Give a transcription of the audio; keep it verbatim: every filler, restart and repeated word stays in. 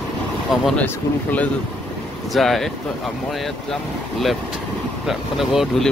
অমন স্কুল ফালে যায়, তো মই ইয়াত যাম লেফ্ট। ট্ৰাকখনে বৰ ধূলি।